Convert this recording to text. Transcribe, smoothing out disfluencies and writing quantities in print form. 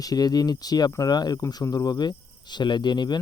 সেলাই দিয়ে নিচ্ছি। আপনারা এরকম সুন্দরভাবে সেলাই দিয়ে নেবেন।